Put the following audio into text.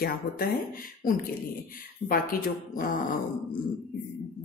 क्या होता है उनके लिए। बाकी जो।